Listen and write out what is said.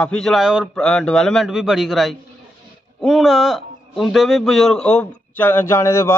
काफी चलाया और डेवलपमेंट बी बड़ी कराई। हून उं'दे बी बजुर्ग ओह् जाने दे बाद।